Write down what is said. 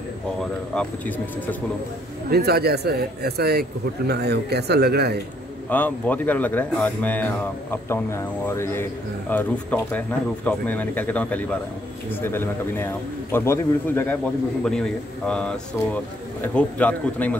और आप उस चीज़ में सक्सेसफुल हो। प्रिंस, आज ऐसा एक होटल में आए हो, कैसा लग रहा है? हाँ, बहुत ही प्यारा लग रहा है। आज मैं अप टाउन में आया हूँ और ये रूफ टॉप है ना, रूफ टॉप में मैंने कैलकाटा में पहली बार आया हूँ, इससे पहले मैं कभी नहीं आया हूँ। और बहुत ही ब्यूटीफुल जगह है, बहुत ही ब्यूटीफुल बनी हुई है। सो I hope रात को उतना ही।